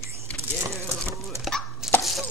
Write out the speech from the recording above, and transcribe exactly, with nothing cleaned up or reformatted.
Yeah.